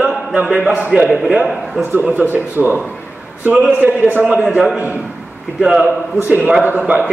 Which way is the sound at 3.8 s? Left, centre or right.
Right.